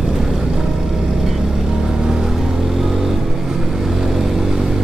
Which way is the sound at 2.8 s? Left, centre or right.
Centre.